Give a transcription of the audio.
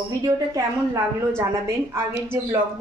ভিডিওটা কেমন লাগলো জানাবেন। আগের যে ব্লগ।